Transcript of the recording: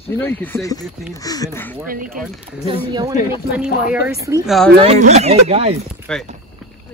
You know you could save 15% or more. And we can tell them you want to make money while you're asleep. All right. Hey guys. Wait.